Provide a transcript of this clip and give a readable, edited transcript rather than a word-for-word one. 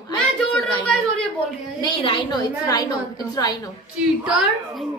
मैं जोड़ रहा हूँ गाइस और ये बोल रही है। नहीं, rhino, it's rhino, it's rhino. Cheater.